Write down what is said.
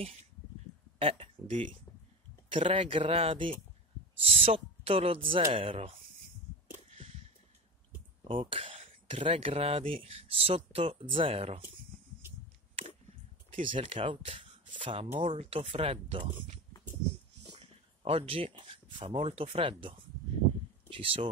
È di 3 gradi sotto lo zero. Ok, 3 gradi sotto zero. Het is heel koud, fa molto freddo. Oggi fa molto freddo. Ci sono.